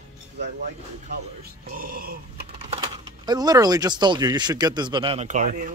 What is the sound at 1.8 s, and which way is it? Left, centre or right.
Speech, right.